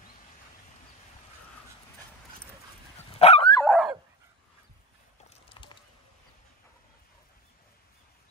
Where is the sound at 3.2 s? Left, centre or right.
Centre.